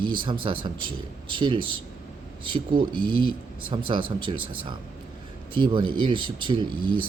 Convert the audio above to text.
2, 3, 4, 3, 7, 7, 19, 2, 3, 4, 3, 7, 4, 3. D번이 1, 17, 2,